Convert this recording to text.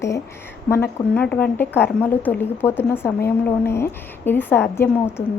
మనకున్నటువంటి కర్మలు తొలగిపోతున్న సమయంలోనే ఇది సాధ్యమవుతుంది.